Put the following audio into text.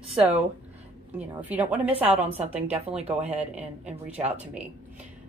So, you know, if you don't want to miss out on something, definitely go ahead and reach out to me.